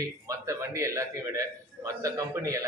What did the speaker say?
மற்ற வண்டி எல்லாத்தையும் விட, மற்ற கம்பெனி.